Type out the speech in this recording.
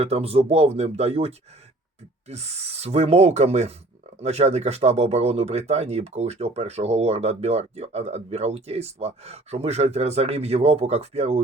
Там зубовним дають з вимовками начальника штабу оборони Британії, колишнього першого лорда адміралтейства, що ми ж разорим Европу, как в Первую.